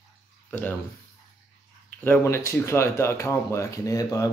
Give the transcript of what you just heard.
But I don't want it too cluttered that I can't work in here, but I